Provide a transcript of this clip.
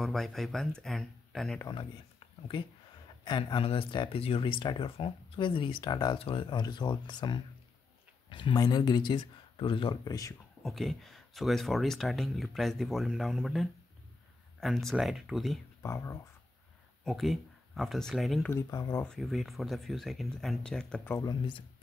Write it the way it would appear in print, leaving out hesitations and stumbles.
Wi-Fi once and turn it on again. Okay, and another step is you restart your phone. So guys, restart also resolve some minor glitches to resolve your issue. Okay, so guys, for restarting, you press the volume down button and slide to the power off. Okay, after sliding to the power off, you wait for the few seconds and check the problem is.